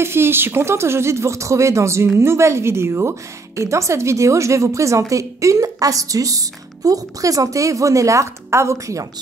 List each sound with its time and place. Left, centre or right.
0.0 s a woman's voice: right